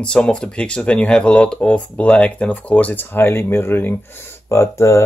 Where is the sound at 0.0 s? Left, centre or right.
Centre; by 4.0 s left.